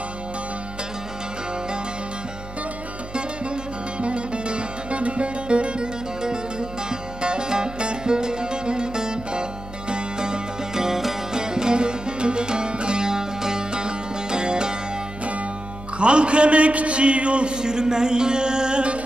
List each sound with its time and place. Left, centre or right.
4.0 s music: right
6.9 s music: right; by 11.1 s centre
11.3 s music: right
16.0 s a man's voice: right
17.6 s music: right